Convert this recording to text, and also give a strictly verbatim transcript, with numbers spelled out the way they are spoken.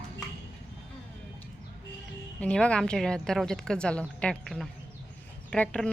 आणि हे बघा, आमच्या दरवाज्यात कसं झालं ट्रॅक्टरनं ट्रॅक्टरनं.